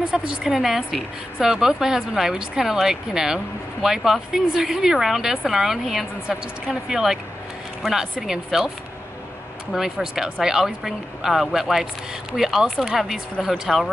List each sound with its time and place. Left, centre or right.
0.1 s a woman's voice: centre
0.5 s a woman's voice: centre